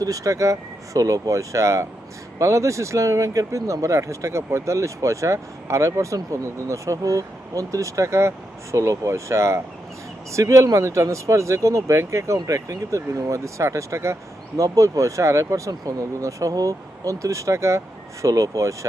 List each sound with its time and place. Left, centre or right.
0.0 s speech: right